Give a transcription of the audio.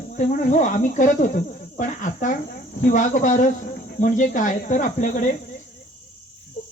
ते म्हणाले हो आम्ही करत होतो, पण आता ही वाघबारस म्हणजे काय, तर आपल्याकडे.